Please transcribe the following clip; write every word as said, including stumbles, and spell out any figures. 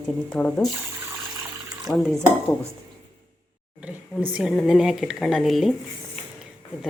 ತೊಳೆದು ಒಂದು ವಿಸಲ್ ಕೂಗಿಸ್ತೀನಿ ನೋಡಿರಿ. ಹುಣಸೆ ಹಣ್ಣು ನೆನೆ ಹಾಕಿ ಇಟ್ಕೊಂಡು ನಾನಿಲ್ಲಿ. ಇದು.